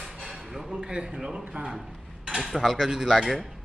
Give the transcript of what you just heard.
লবণ খাই, লবণ খান। একটু হালকা যদি লাগে।